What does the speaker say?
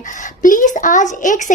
Please आज एक।